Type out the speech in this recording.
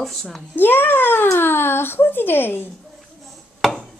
Afsnijden. Ja, goed idee.